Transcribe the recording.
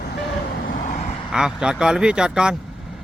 เอาจอดก่อนเลยพี่จอดก่อน